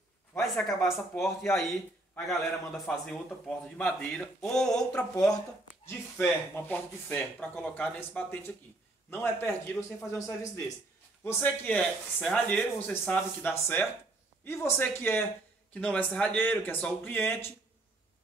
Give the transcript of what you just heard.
Vai se acabar essa porta e aí a galera manda fazer outra porta de madeira ou outra porta de ferro, uma porta de ferro para colocar nesse batente aqui. Não é perdido você fazer um serviço desse. Você que é serralheiro, você sabe que dá certo. E você que não é serralheiro, que é só o cliente,